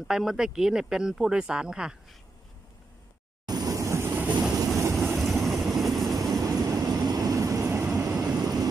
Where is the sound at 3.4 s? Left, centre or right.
Right.